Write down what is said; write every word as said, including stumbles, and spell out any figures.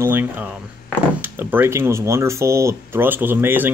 Um, the braking was wonderful. The thrust was amazing.